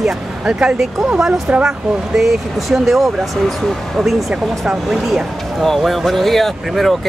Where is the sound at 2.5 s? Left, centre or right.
Centre.